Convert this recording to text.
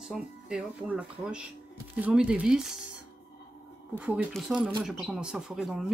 Et hop, on l'accroche. Ils ont mis des vis pour forer tout ça, mais moi je vais pas commencer à forer dans le mur.